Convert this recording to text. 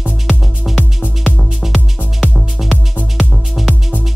(no speech)